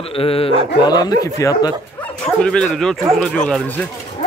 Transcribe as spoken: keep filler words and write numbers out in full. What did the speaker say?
E, pahalandı ki fiyatlar. Şu kulübeleri dört yüz lira diyorlar bize.